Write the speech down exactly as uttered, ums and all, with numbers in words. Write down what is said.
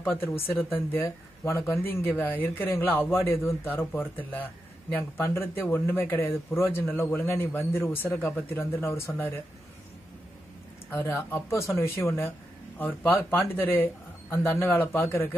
காப்பாத்துற உசுரை தந்து உனக்கு வந்து இங்கே இருக்கிறவங்களாம் அவார்டு எதுவும் தர போகிறதில்ல, நீ அங்கே பண்ணுறதே ஒன்றுமே கிடையாது, புரோஜனம் இல்லை, ஒழுங்கா நீ வந்துரு, உசுரை காப்பாற்றிட்டு வந்துருன்னு அவர் சொன்னார். அவர் அப்போ சொன்ன விஷயம் ஒன்று, அவர் பா பாண்டித்துரை அந்த அண்ணன் வேலை பார்க்கறதுக்கு.